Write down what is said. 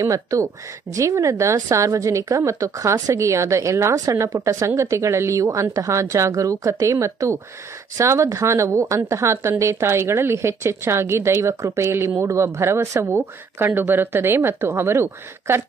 ಮತ್ತು ಜೀವನದ ಸಾರ್ವಜನಿಕ ಮತ್ತು ಖಾಸಗಿಯಾದ ಎಲ್ಲಾ ಸಣ್ಣಪುಟ್ಟ ಸಂಗತಿಗಳಲ್ಲಿಯೂ ಅಂತಹ ಜಾಗರೂಕತೆ ಮತ್ತು ಸಾವಧಾನವು ಅಂತಹ ತಂದೆ ತಾಯಿಗಳಲ್ಲಿ ಹೆಚ್ಚೆಚ್ಚಾಗಿ ದೈವ ಕೃಪೆಯಲ್ಲಿ ಮೂಡುವ ಭರವಸವು ಕಂಡುಬರುತ್ತದೆ ಮತ್ತು ಅವರು.